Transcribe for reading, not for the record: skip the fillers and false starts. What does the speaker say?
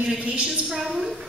Communications problem?